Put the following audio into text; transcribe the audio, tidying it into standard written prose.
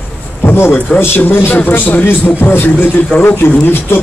Панове, краще менше персоналізму перших декілька років, ніж.